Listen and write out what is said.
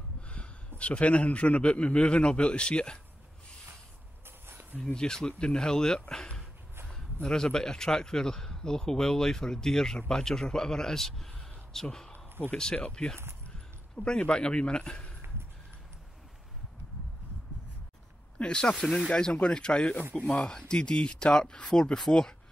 So if anything's round about me moving, I'll be able to see it. You can just look down the hill there. There is a bit of a track where the local wildlife or the deers or badgers or whatever it is. So we'll get set up here. I'll bring you back in a wee minute. Right, this afternoon, guys, I'm going to try out, I've got my DD tarp 4x4.